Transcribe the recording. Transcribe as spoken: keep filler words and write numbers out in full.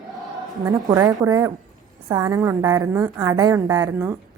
അങ്ങനെ കുറേ കുറേ സാധനങ്ങളുണ്ടായിരുന്നു. അടയുണ്ടായിരുന്നു.